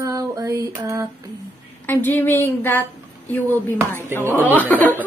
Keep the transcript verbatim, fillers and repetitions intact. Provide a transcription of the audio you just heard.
Ikaw ay akin. I'm dreaming that you will be mine. Tingin ko di na dapat.